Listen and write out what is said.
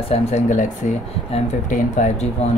Samsung Galaxy M15 5G phone.